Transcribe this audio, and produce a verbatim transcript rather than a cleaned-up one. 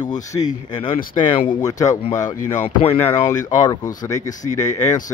Will see and understand what we're talking about. You know, I'm pointing out all these articles so they can see their answer.